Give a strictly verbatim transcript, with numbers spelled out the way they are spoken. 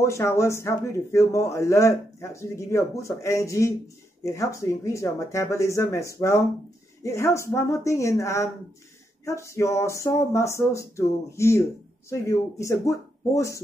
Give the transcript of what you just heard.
Showers help you to feel more alert, helps you to give you a boost of energy. It helps to increase your metabolism as well. It helps one more thing in um, helps your sore muscles to heal. So if you, it's a good post.